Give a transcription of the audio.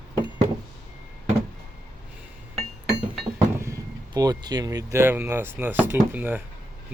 Потім йде в нас наступне.